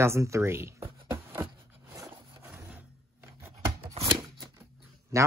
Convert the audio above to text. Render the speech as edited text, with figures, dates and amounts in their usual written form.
2003. Now